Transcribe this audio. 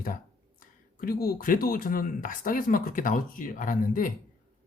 그리고 그래도 저는 나스닥에서만 그렇게 나올 줄 알았는데.